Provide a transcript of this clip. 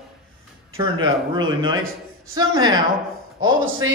Turned out really nice. Somehow, all the same.